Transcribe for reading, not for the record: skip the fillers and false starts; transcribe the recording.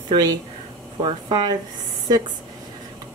3, 4, 5, 6.